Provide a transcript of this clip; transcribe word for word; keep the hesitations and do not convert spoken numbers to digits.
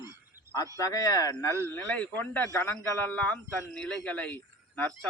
அத்தகைய நல்நிலை கொண்ட கணங்களெல்லாம் தன் நிலைகளை நற்ச.